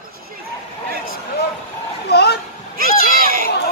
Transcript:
Come on! Hit it!